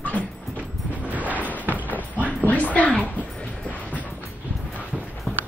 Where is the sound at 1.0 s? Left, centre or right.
Right.